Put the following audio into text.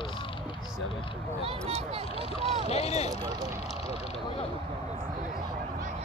7 and 8. Jaden!